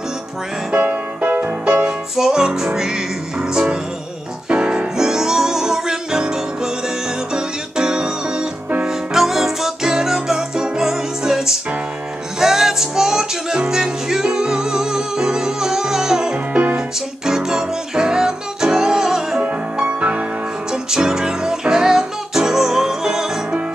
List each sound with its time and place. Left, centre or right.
0.7 s music: right
2.1 s music: centre
4.5 s music: right
5.0 s music: centre
20.0 s music: right
20.7 s music: centre